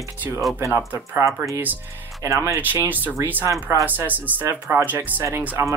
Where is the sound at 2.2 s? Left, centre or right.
Right.